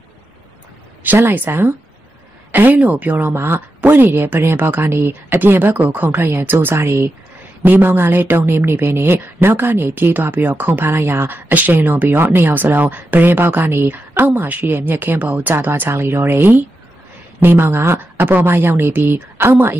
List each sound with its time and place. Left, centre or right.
1.0 s speech: right